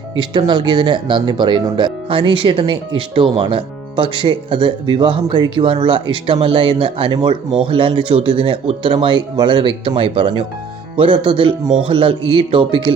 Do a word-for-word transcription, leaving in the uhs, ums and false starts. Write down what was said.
ഇഷ്ടം നൽകിയതിന് നന്ദി പറയുന്നുണ്ട്. അനീഷേട്ടനെ ഇഷ്ടവുമാണ്. പക്ഷേ അത് വിവാഹം കഴിക്കുവാനുള്ള ഇഷ്ടമല്ല എന്ന് അനുമോൾ മോഹൻലാലിന്റെ ചോദ്യത്തിന് ഉത്തരമായി വളരെ വ്യക്തമായി പറഞ്ഞു. ഒരർത്ഥത്തിൽ മോഹൻലാൽ ഈ ടോപ്പിക്കിൽ.